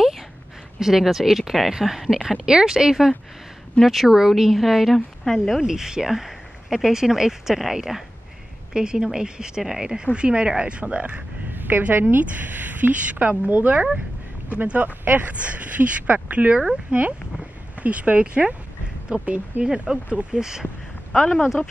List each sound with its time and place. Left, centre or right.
0.7 s speech: centre
3.8 s speech: centre
4.9 s a woman's voice: centre
5.6 s speech: centre; by 11.2 s right
11.5 s a woman's voice: right
12.2 s a woman's voice: right
19.6 s speech: right
20.3 s speech: centre